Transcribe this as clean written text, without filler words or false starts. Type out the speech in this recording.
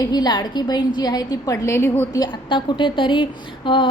ही लाडकी बहीण जी आहे ती पडलेली होती. आत्ता कुठेतरी.